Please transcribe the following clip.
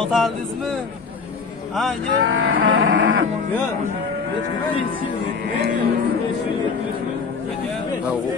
Sotaldingizmi? Ha, yo'q. Hech kim yetmaydi. 570 ming.